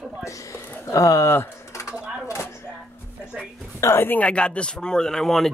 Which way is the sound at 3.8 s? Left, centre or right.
Left.